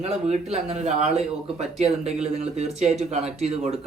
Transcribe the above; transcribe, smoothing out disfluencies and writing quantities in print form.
നിങ്ങളെ വീട്ടിൽ അങ്ങനെ ഒരാൾ ഒക്കെ പറ്റിയതുണ്ടെങ്കിൽ നിങ്ങൾ തീർച്ചയായിട്ടും കണക്ട് ചെയ്ത് കൊടുക്കുക.